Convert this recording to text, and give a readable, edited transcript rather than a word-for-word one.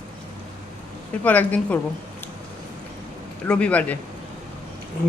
এরপর একদিন করব রবিবারে।